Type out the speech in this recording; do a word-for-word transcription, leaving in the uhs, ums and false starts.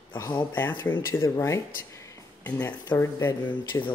The hall bathroom to the right, and that third bedroom to the